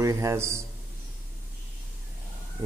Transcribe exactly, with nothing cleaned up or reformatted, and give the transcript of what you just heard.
Has.